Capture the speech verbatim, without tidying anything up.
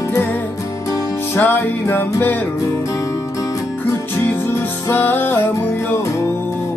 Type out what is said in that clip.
てシャイなメロディー口ずさむよ。